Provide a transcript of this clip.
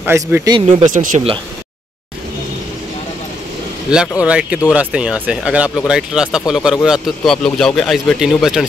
ISBT new bus stand Shimla. Left और right के दो रास्ते हैं यहाँ से। अगर आप लोग राइट रास्ता फॉलो करोगे तो आप लोग जाओगे ISBT new bus stand.